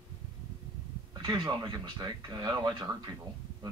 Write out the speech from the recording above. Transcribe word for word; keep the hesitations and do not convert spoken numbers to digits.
Occasionally I'll make a mistake. I don't like to hurt people.